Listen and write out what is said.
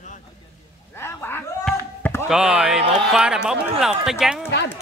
Rồi một pha đá bóng lọt tay trắng.